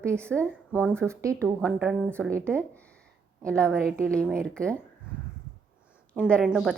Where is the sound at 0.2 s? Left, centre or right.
Centre.